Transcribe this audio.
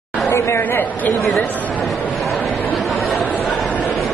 Hey Marinette, can you do this?